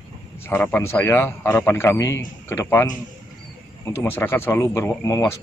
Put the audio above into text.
Harapan saya, harapan kami ke depan untuk masyarakat selalu.